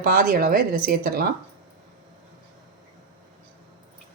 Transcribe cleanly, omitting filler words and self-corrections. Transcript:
பாதி அளவை இதில் சேர்த்துடலாம்.